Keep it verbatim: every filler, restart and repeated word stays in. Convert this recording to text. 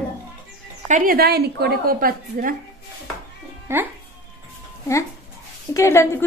ಕರಿಯದಾಯ ನಿಕ್ಕೋಡೆ ಕೋಪ ಹತ್ತಿದ್ರ? ಹಾಂ ಹಾಂ ಕೇಳಂದು.